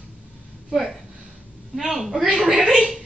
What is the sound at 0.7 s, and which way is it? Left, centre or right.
A woman's voice, centre.